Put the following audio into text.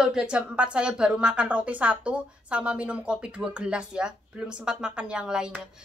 Udah jam 4 saya baru makan roti satu sama minum kopi 2 gelas ya. Belum sempat makan yang lainnya.